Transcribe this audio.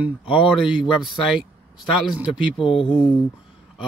All the website. Stop listening to people who